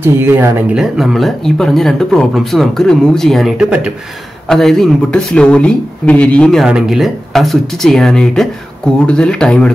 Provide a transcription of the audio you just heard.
ചെയ്യുകയാണെങ്കിൽ നമ്മൾ ഈ പറഞ്ഞ രണ്ട് പ്രോബ്ലംസ് നമുക്ക് റിമൂവ് ചെയ്യാനായിട്ട് പറ്റും. അതായത് input slowly varying ആണെങ്കിൽ ആ സ്വിച്ച് ചെയ്യാനായിട്ട് കൂടുതൽ ടൈം എടുക്കും.